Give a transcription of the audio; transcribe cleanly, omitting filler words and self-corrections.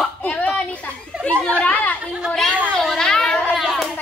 Ya veo a Anita. Ignorada, ignorada, ignorada.